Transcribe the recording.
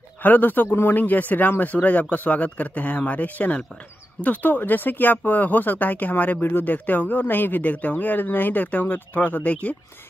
Hello दोस्तों, good morning, जय श्री राम। मैं सूरज आपका स्वागत करते हैं हमारे चैनल पर। दोस्तों, जैसे कि आप हो सकता है कि हमारे वीडियो देखते होंगे और नहीं भी देखते होंगे, अगर नहीं देखते होंगे तो थोड़ा सा देखिए।